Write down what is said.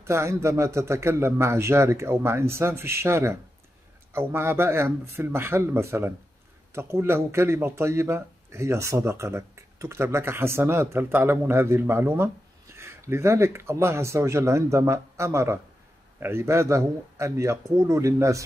عندما تتكلم مع جارك أو مع إنسان في الشارع أو مع بائع في المحل مثلا، تقول له كلمة طيبة هي صدقة لك، تكتب لك حسنات. هل تعلمون هذه المعلومة؟ لذلك الله عز وجل عندما أمر عباده أن يقولوا للناس.